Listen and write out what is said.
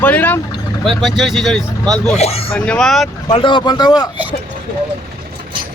बळीराम. 45 46 बालबोट. धन्यवाद. पलटावा पलटावा.